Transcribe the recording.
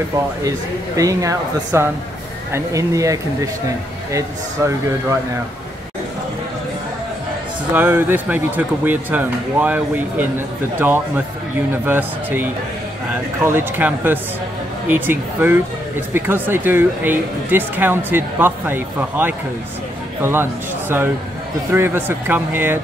Far is being out of the sun and in the air conditioning. It's so good right now. So this maybe took a weird turn. Why are we in the Dartmouth University college campus eating food? It's because they do a discounted buffet for hikers for lunch. So the three of us have come here.